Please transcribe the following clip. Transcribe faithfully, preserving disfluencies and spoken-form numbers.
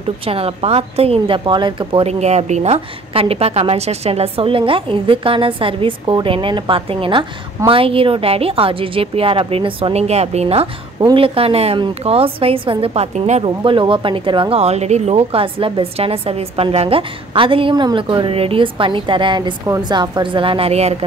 YouTube சேனலை பார்த்து இந்த பார்லருக்கு போகிறீங்க அப்படின்னா கண்டிப்பாக கமெண்ட் செக்ஷனில் சொல்லுங்கள். இதுக்கான சர்வீஸ் கோட் என்னென்னு பார்த்தீங்கன்னா my hero daddy R G J P R அப்படின்னு சொன்னீங்க அப்படின்னா உங்களுக்கான காஸ்ட் வைஸ் வந்து பார்த்தீங்கன்னா ரொம்ப லோவாக பண்ணி தருவாங்க. ஆல்ரெடி லோ காஸ்ட்டில் பெஸ்ட்டான சர்வீஸ் பண்ணுறாங்க. அதுலேயும் நம்மளுக்கு ஒரு ரெடியூஸ் பண்ணி தரேன், டிஸ்கவுண்ட்ஸ் ஆஃபர்ஸ் எல்லாம் நிறையா இருக்குது.